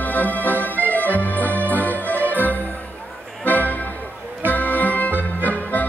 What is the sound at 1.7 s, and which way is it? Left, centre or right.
Music, left.